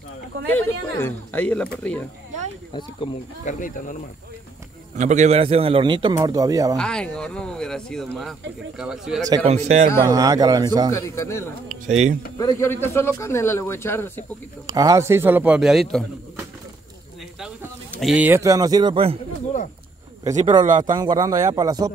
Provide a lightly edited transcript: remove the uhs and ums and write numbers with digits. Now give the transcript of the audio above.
Comer, pues, Diana. Ahí en la parrilla. Así como carnita normal. No, porque hubiera sido en el hornito mejor todavía, va. Ah, en horno hubiera sido más, porque si hubiera Se conserva, ajá, caramelizado. Azúcar y canela. Sí. Pero es que ahorita solo canela le voy a echar así poquito. Ajá, sí, solo por viadito. Y esto ya no sirve, pues. Pues sí, pero la están guardando allá para la sopa.